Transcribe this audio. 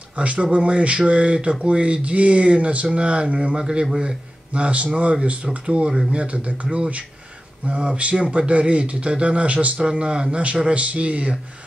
А чтобы мы еще и такую идею национальную могли бы на основе структуры метода ключ всем подарить. И тогда наша страна, наша Россия,